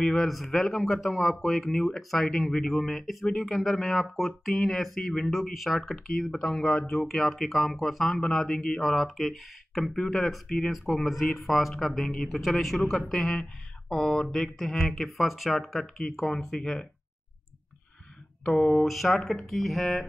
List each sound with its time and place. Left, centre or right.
0.0 s speech: centre
0.3 s speech: centre
18.4 s a sound: centre
18.8 s speech: centre